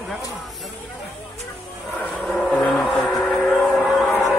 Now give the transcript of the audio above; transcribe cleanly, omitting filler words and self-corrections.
Pagano po ito.